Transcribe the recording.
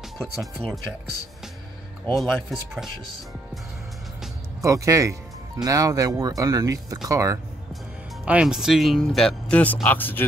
Put some floor jacks. All life is precious. Okay, now that we're underneath the car, I am seeing that this oxygen